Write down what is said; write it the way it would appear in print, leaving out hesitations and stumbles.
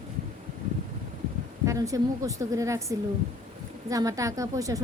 কারণ সে মুখস্থ করে রাখছিল যে আমার টাকা পয়সা।